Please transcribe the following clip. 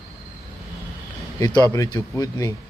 એ તો આપણે ચૂકવું જ નહીં.